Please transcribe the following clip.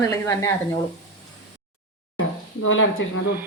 തെളിഞ്ഞ് തന്നെ അരഞ്ഞോളും. ഇതുപോലെ അരച്ചിടണം. അത്.